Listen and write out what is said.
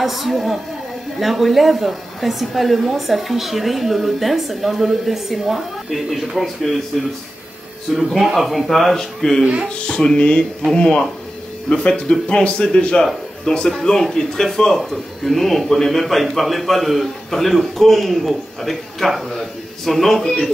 Assurant la relève, principalement sa fille chérie Lolo Dance. Dans Lolo Dance, c'est moi. Et je pense que c'est le grand avantage que Sony, pour moi, le fait de penser déjà dans cette langue qui est très forte, que nous on ne connaît même pas, il parlait le Congo avec K. Son oncle.